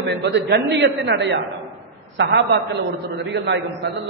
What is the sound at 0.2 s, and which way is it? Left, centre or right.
A man's voice, right.